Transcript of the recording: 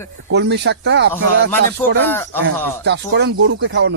কলমি শাকটা আপনারা মানে চাষ করেন, চাষ করেন গরুকে খাওয়ানোর।